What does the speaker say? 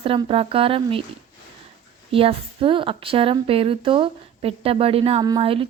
ప్రకారం ఎస్ అక్షరం పేరుతో పెట్టబడిన అమ్మాయిలు.